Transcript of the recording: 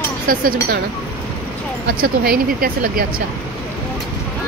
सच सच बताना। अच्छा तो है ही नहीं, फिर कैसे लग गया अच्छा?